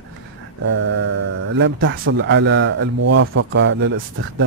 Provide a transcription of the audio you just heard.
لم تحصل على الموافقة للاستخدام.